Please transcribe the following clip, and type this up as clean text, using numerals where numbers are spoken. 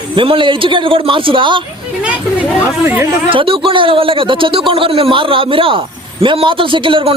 మిమ్మల్ని ఎడ్యుకేటర్ కూడా మార్చుదా? చదువుకునే వాళ్ళే కదా, చదువుకోండి కూడా మేము మారరా మీరా? మేము మాత్రం సెక్యులర్గా.